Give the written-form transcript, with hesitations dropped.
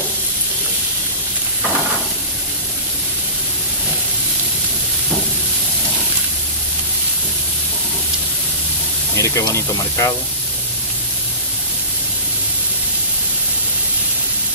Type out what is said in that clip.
Mire qué bonito mercado.